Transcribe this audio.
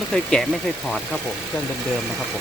ไม่เคยแกะไม่เคยถอดครับผมเครื่องเดิมๆนะครับผม